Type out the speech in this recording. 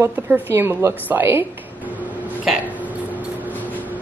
What the perfume looks like. Okay.